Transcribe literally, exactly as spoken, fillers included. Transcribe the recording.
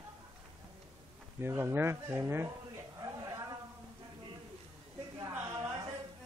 Đi vòng nhá, em nhé.